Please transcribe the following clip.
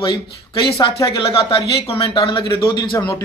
भाई कई साथियों के लगातार यही कमेंट आने लग रहे, 2 दिन से हम नोटिस।